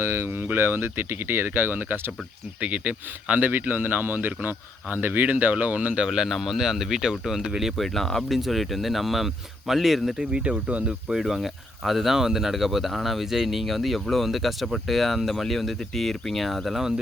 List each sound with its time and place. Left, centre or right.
0.0 s speech: right
6.1 s speech: centre
7.8 s speech: centre
10.2 s speech: right
11.1 s speech: centre